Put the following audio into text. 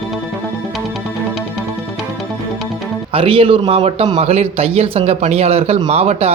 அரியலூர் மாவட்டம் மகளிர் தையல் சங்க பணியாளர்கள் மாவட்ட